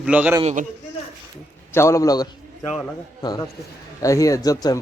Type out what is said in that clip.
Blogger आहे मी पण, चावला blogger. चावला का? हां, हे जतचा.